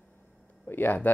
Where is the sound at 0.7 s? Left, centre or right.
Left.